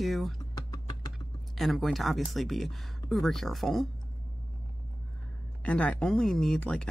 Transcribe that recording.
And I'm going to obviously be uber careful. And I only need like